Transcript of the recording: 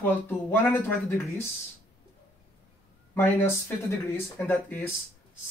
Equal to 120 degrees minus 50 degrees, and that is